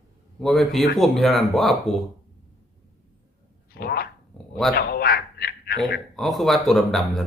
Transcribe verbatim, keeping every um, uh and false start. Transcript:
ว่าเป็นผีพุ่มเท่านั้นบ่ปู่ อ๋อ วัด เจ้าอาวาสเนี่ย โอ้เอาคือว่าตัวดำๆซั่น